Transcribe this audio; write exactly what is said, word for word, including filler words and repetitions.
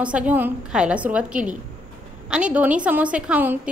समोसा घेऊन खायला सुरुवात केली आणि दोन्ही समोसे खाऊन.